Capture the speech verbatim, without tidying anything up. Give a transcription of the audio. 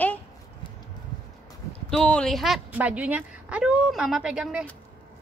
Eh. Tuh, lihat bajunya. Aduh, mama pegang deh.